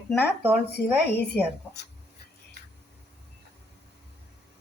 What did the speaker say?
தோல் சீவ ஈஸியாக இருக்கும்.